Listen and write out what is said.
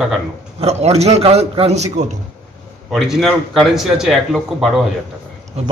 টাকার নোট। আর original currency কত? Original currency আছে 1,12,000 টাকা।